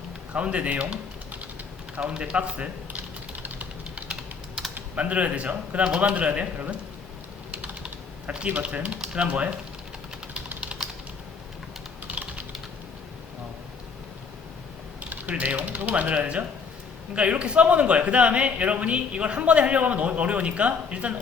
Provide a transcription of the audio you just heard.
가운데 내용, 가운데 박스 만들어야 되죠. 그 다음 뭐 만들어야 돼요, 여러분? 닫기 버튼. 그 다음 뭐예요? 글 내용 요거 만들어야 되죠. 그러니까 이렇게 써보는 거예요. 그 다음에 여러분이 이걸 한 번에 하려고 하면 너무 어려우니까 일단.